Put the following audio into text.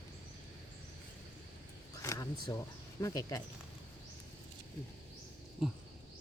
ขามโสมาไกลๆ